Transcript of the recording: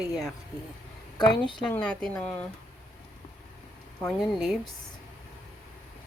Teriyaki. Garnish lang natin ng onion leaves.